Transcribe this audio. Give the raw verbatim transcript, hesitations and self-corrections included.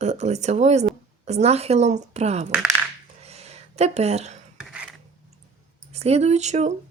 лицевою з нахилом вправо. Тепер слідуючу.